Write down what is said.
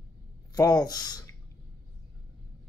False.